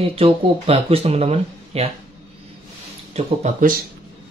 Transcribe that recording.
Cukup bagus teman-teman ya, cukup bagus.